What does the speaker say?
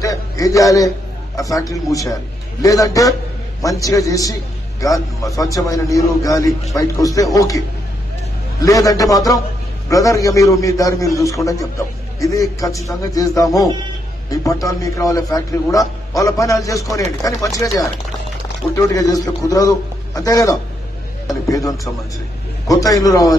ఏం చేయాలి? ఆ ఫ్యాక్టరీలు మూసేయాలి. లేదంటే మంచిగా చేసి స్వచ్ఛమైన నీరు గాలి బయటకు వస్తే ఓకే, లేదంటే మాత్రం బ్రదర్ ఇక మీరు మీ దారి మీరు చూసుకోండి అని చెప్తాం. ఇది ఖచ్చితంగా చేద్దాము. మీ పట్టాలు మీకు రావాలి, ఫ్యాక్టరీ కూడా వాళ్ళ పని వాళ్ళు చేసుకోనియండి, కానీ మంచిగా చేయాలి. పుట్టోటిగా చేస్తే కుదరదు, అంతే కదా. పేదోనికి సంబంధించి కొత్త ఇల్లు రావాలి.